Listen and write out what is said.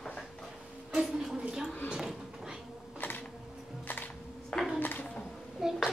Hai, spune cum te cheamă, cum te cheamă. Hai. Spune la microfon.